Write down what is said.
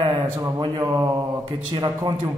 Insomma, voglio che ci racconti un